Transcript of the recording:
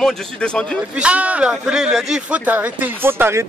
Je suis descendu. Et puis Chino l'a appelé, il lui a dit il faut t'arrêter ici. Faut t'arrêter.